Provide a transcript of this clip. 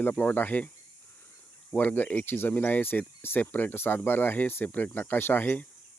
Plot आहे. वर्ग 1ची जमीन आहे. सेपरेट सातबारा आहे, सेपरेट नकाशा आहे.